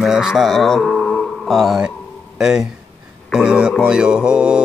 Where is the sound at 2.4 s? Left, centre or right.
Centre.